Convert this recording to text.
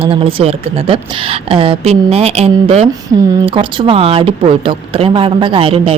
നമ്മൾ ചേർക്കുന്നത്. പിന്നെ എന്റെ കുറച്ച് വാടിപ്പോയിട്ടോ, ഇത്രയും വാടേണ്ട കാര്യം ഉണ്ടായിരുന്നില്ല.